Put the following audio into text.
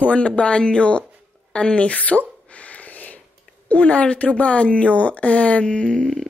Con bagno annesso, un altro bagno.